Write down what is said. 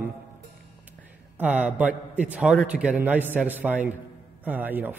But it's harder to get a nice, satisfying,